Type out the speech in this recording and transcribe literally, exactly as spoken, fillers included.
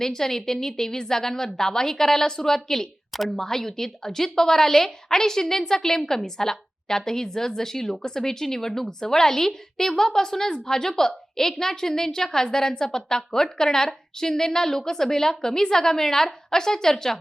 शिंदेच्या नेत्यांनी तेवीस जागांवर दावाही करायला सुरुवात केली. पण महायुतीत अजित पवार आले आणि शिंदेचा क्लेम कमी झाला. त्यातही जसजशी लोकसभेची निवडणूक जवळ आली तेव्हापासूनच भाजप एकनाथ शिंदेच्या खासदारांचा पत्ता कट करणार, शिंदेंना लोकसभेला कमी जागा मिळणार अशा चर्चा.